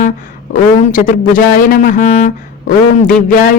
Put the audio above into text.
ఓం చతుర్భుజాయ నమః. ఓం దివ్యాయ.